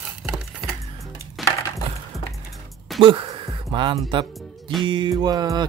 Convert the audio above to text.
Beuh, mantap jiwa.